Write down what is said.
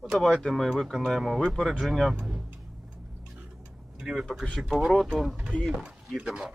Ну, давайте ми виконаємо випередження. Лівий показчик повороту і їдемо.